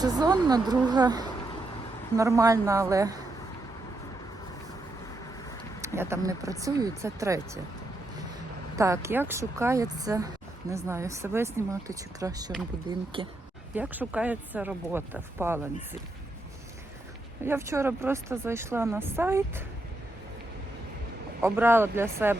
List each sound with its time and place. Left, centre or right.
0.0 s speech: centre
5.8 s speech: centre
8.7 s speech: centre
13.7 s speech: centre
17.4 s speech: centre
21.4 s speech: centre